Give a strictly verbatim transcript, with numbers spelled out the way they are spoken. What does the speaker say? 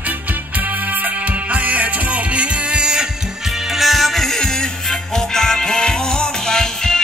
ให้โชคดี และมี โอกาสพบกัน